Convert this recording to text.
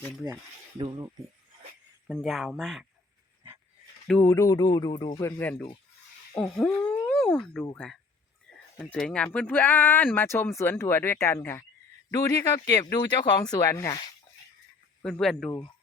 เพื่อนๆดูลูกนี่ มันยาวมาก ดูดูดูดูดูเพื่อนๆดู โอ้โห ดูค่ะ มันสวยงามเพื่อนๆมาชมสวนถั่วด้วยกันค่ะ ดูที่เขาเก็บดูเจ้าของสวนค่ะ เพื่อนๆดู